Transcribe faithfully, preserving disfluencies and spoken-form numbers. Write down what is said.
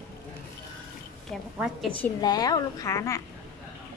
แกบอกว่าแกชินแล้วลูกค้าน่ะ